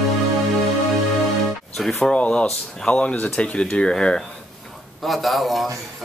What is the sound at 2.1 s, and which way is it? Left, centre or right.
Speech, left.